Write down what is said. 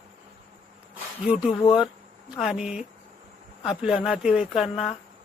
यूट्यूबवर आणि आपल्या नातेवाईकांना.